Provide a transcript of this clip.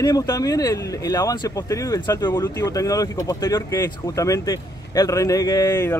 Tenemos también el avance posterior y el salto evolutivo tecnológico posterior, que es justamente el Renegade, el